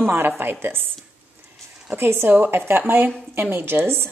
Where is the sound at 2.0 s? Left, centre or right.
Right.